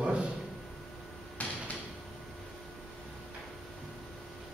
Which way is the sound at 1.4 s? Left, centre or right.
Left.